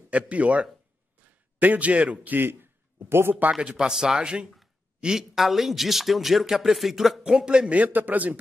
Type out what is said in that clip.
É pior. Tem o dinheiro que o povo paga de passagem e, além disso, tem um dinheiro que a prefeitura complementa para as empresas.